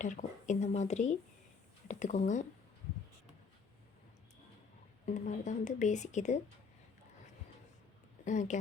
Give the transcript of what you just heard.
இருக்கும். இந்த மாதிரி எடுத்துக்கோங்க. இந்த மாதிரி தான் வந்து பேசிக் இது.